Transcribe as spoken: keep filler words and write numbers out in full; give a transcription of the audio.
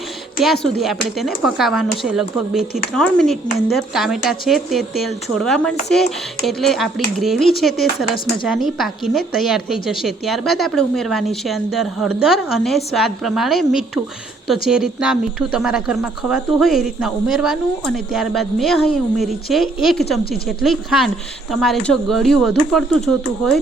ત્યાં સુધી આપણે તેને પકાવવાનું છે. લગભગ બેથી ત્રણ મિનિટની અંદર ટામેટાં છે તે તેલ છોડવા માંડશે, એટલે આપણી ગ્રેવી છે તે સરસ મજાની પાકીને તૈયાર થઈ જશે. ત્યારબાદ આપણે ઉમેરવાની છે અંદર હળદર અને સ્વાદ પ્રમાણે મીઠું. તો જે રીતના મીઠું તમારા ઘરમાં ખવાતું હોય એ રીતના ઉમેરવાનું. અને ત્યારબાદ મેં અહીં ઉમેરી છે એક ચમચી જેટલી ખાંડ. તમારે જો ગળ્યું વધુ પડતું જોતું હોય.